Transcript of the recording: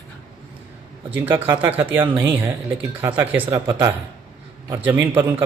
और जिनका खाता खतियान नहीं है लेकिन खाता खेसरा पता है और ज़मीन पर उनका